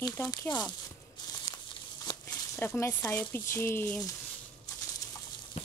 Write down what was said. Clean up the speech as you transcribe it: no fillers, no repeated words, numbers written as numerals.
Então aqui, ó, pra começar eu pedi.